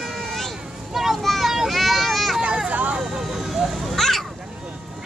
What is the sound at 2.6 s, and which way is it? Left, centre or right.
Vehicle, right.